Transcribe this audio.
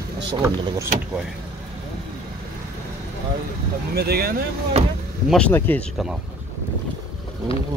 Салонду эле көрсөтүп коеюн. Неме дегени бул, ака? Машина KG канал.